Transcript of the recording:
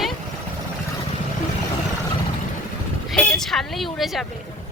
এটা ছাড়লেই উড়ে যাবে।